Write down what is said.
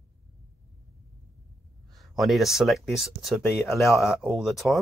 I need to select this to be allow at all the time.